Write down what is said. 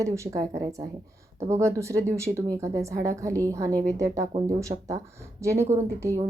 दिवशी काय करायचं आहे? तर बघा, दुसऱ्या दिवशी तुम्ही एखाद्या झाडाखाली हा नैवेद्य टाकून देऊ शकता, जेणेकरून तिथे येऊन.